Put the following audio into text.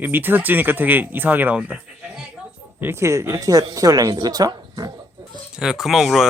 밑에서 찍으니까 되게 이상하게 나온다. 이렇게 피얼량인데, 그쵸? 자, 그만 울어요.